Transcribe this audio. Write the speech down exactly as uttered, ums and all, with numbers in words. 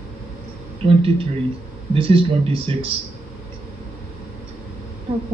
Twenty-three. This is twenty-six. Okay.